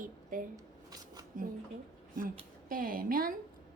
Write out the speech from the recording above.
빼. 응. 빼면.